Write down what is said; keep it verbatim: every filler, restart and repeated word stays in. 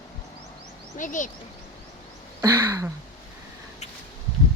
ไม่เด็ด